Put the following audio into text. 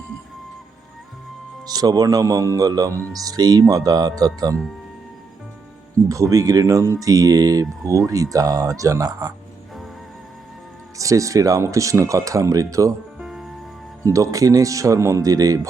শ্রবণমঙ্গলম শ্রীমদাততম ভুবি গৃণন্তি ये ভূরিদা জনাঃ। শ্রী শ্রী রামকৃষ্ণ কথামৃত, দক্ষিণেশ্বর মন্দিরে।